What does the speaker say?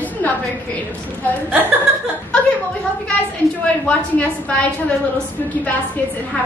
I'm not very creative sometimes. Okay, well, we hope you guys enjoyed watching us buy each other little spooky baskets and have